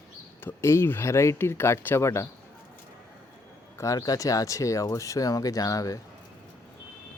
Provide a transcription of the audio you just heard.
তো এই ভ্যারাইটির কাঠচাপাটা কার কাছে আছে অবশ্যই আমাকে জানাবে।